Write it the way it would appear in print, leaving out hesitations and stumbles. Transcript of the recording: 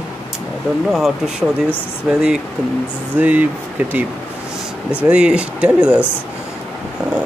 I don't know how to show this. It's very conservative. It's very dangerous.